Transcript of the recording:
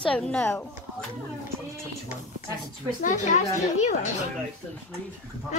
So no. Let's ask the viewers.